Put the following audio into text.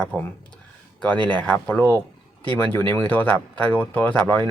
ครับผม ก็นี่แหละครับโลกที่มันอยู่ในมือโทรศัพท์ถ้าโทรศัพท์เรา